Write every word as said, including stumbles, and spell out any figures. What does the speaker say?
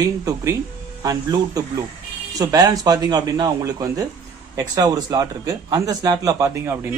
Green to green and blue to blue. So balance பார்த்தீங்க அப்படின்னா உங்களுக்கு வந்து எக்ஸ்ட்ரா ஒரு ஸ்லாட் இருக்கு. அந்த ஸ்லாட்ல பார்த்தீங்க அப்படின்னா.